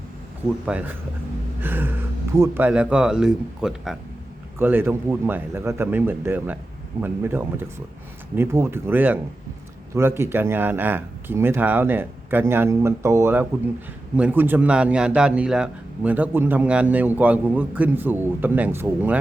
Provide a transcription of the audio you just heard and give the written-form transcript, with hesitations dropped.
พูดไป พูดไปแล้วก็ลืมกดอัด ก็เลยต้องพูดใหม่ แล้วก็จะไม่เหมือนเดิมละมันไม่ได้ออกมาจากสวนนี่พูดถึงเรื่อง ธุรกิจการงานอ่ะคิงไม้เท้าเนี่ย การงานมันโตแล้วคุณเหมือนคุณชำนาญงานด้านนี้แล้ว เหมือนถ้าคุณทำงานในองค์กรคุณก็ขึ้นสู่ตำแหน่งสูงนะ